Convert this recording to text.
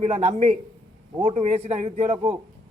నమ్మి ఓటు వేసిన నిరుద్యోగులకు.